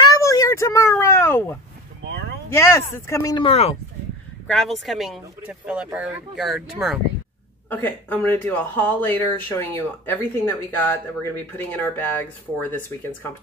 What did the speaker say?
Gravel here tomorrow. Tomorrow? Yes, it's coming tomorrow. Gravel's coming to fill up our yard tomorrow. Okay, I'm going to do a haul later showing you everything that we got that we're going to be putting in our bags for this weekend's competition.